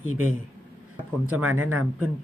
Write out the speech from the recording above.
eBay ผมจะมาแนะนำเพื่อน